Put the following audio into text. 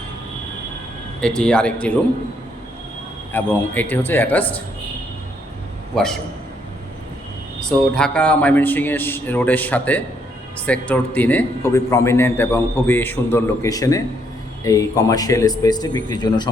এটি আরেকটি রুম এবং এটি হচ্ছে attached washroom. So Dhaka ময়মনসিংহের রোডের সাথে সেক্টর 3-এ খুবই প্রমিনেন্ট এবং খুবই সুন্দর লোকেশনে এই কমার্শিয়াল স্পেসটি বিক্রির জন্য।